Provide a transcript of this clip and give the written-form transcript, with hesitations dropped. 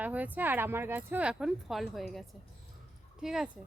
হয়েছে, আর আমার গাছেও এখন ফল হয়ে গেছে, ঠিক আছে।